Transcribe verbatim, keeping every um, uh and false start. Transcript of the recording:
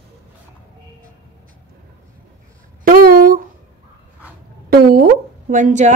Two. Two one ja.